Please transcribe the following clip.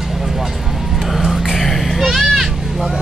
Okay.